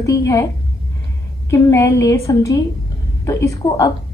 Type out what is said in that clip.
है कि मैं लेट समझी, तो इसको अब।